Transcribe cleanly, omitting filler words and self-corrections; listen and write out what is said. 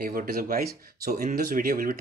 Hey, what is up guys? So in this video we'll be